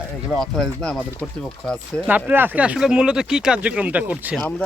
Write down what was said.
এগুলো অথরাইজ না, আমাদের কর্তৃপক্ষ আছে। আপনারা আজকে আসলে মূলত কি কার্যক্রমটা করছেন? আমরা।